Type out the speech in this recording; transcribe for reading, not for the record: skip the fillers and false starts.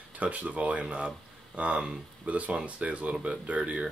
Touch the volume knob. But this one stays a little bit dirtier.